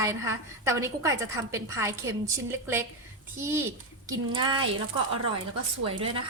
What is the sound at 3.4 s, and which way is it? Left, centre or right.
A woman's voice, centre.